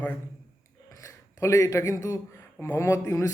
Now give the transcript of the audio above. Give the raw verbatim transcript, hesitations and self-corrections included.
হয়। ফলে এটা কিন্তু মোহাম্মদ ইউনূস।